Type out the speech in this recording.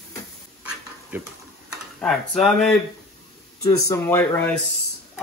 Yep. All right, so I made just some white rice.